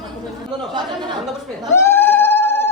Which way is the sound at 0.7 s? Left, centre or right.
Centre.